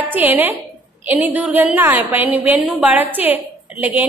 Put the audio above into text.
છે એને એની દુર્ગંધ ના આવે, પણ એની બેનનું બાળક છે એટલે કે.